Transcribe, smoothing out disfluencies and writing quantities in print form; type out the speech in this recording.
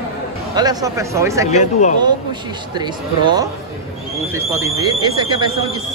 Olha só, pessoal, esse aqui é o Poco X3 Pro, como vocês podem ver. Esse aqui é a versão de